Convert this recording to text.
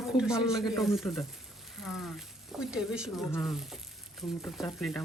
খুব ভালো লাগে টমেটোটা। হ্যাঁ, ওইটাই বেশি মজা। হ্যাঁ, টমেটোর চাটনিটা।